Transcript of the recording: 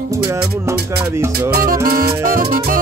Juramos nunca disolver.